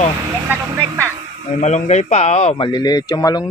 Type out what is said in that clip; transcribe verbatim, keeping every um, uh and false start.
May malunggay pa. May malunggay pa, oh. Maliliit yung malunggay.